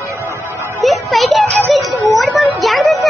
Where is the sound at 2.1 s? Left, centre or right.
Centre.